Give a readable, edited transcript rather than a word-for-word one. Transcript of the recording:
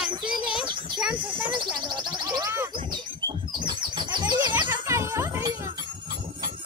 सानो।